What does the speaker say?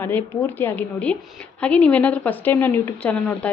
ಮಾಡದೆ ಪೂರ್ತಿಯಾಗಿ ನೋಡಿ. ಹಾಗೆ ನೀವೇನಾದರೂ ಫಸ್ಟ್ ಟೈಮ್ ನನ್ನ ಯೂಟ್ಯೂಬ್ ಚಾನಲ್ ನೋಡ್ತಾ